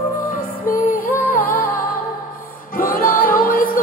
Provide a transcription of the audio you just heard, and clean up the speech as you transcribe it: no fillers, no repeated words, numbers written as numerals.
Ask me how, but I always.